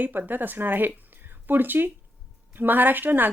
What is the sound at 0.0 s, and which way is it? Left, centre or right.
Speech, right.